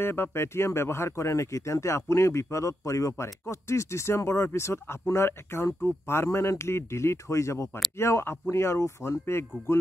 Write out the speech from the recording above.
বা পেটিএম ব্যৱহাৰ কৰে নেকি? তেন্তে আপুনিও বিপদত পৰিব পাৰে। 31 ডিচেম্বৰৰ পিছত আপোনাৰ একাউণ্টটো পাৰ্মানেণ্টলি ডিলিট হৈ যাব পাৰে। এতিয়াও আপুনি আৰু ফোনপে, গুগল।